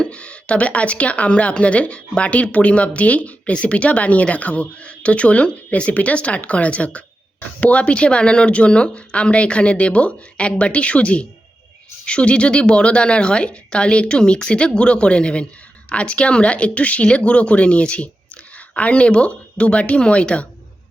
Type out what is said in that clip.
তবে আজকে আমরা আপনাদের বাটির পরিমাপ দিয়েই রেসিপিটা বানিয়ে দেখাবো। তো চলুন রেসিপিটা স্টার্ট করা যাক। পোয়া পিঠে বানানোর জন্য আমরা এখানে দেব এক বাটি সুজি। সুজি যদি বড় দানার হয় তাহলে একটু মিক্সিতে গুঁড়ো করে নেবেন। আজকে আমরা একটু শিলে গুঁড়ো করে নিয়েছি। আর নেব দু বাটি ময়দা।